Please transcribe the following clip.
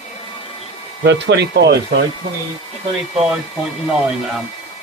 No, 25, sorry, 25.9 amp.